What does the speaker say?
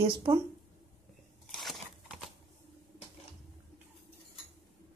Spoon.